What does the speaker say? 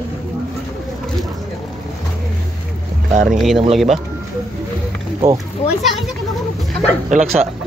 Paring inom lagi ba? Oh. Oh, isa, isa kay mahulog. Relax ah.